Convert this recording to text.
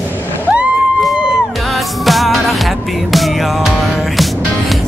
Nuts about how happy we are.